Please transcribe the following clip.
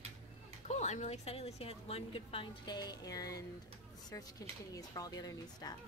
Cool, I'm really excited. Lucy had one good find today, and the search continues for all the other new stuff.